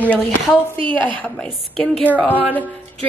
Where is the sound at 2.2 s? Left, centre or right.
Centre.